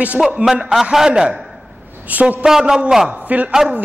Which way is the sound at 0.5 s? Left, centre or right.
Centre.